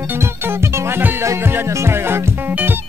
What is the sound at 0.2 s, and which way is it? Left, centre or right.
Music, right.